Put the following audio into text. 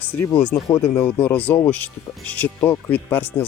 Срібло знаходив неодноразово, щиток від персня.